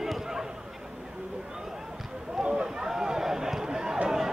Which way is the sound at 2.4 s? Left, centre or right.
Right.